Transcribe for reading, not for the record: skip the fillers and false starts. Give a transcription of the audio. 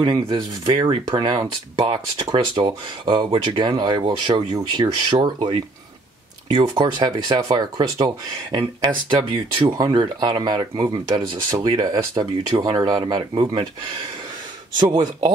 This very pronounced boxed crystal, which again I will show you here shortly. You of course have a sapphire crystal and SW200 automatic movement. That is a Sellita SW200 automatic movement. So with all